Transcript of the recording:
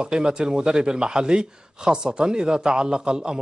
وقيمة المدرب المحلي، خاصة إذا تعلق الأمر.